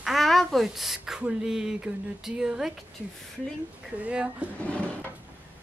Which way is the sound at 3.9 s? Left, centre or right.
Centre.